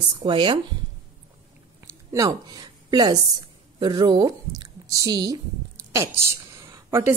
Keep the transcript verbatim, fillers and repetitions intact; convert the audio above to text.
Square. Now plus rho G H. What is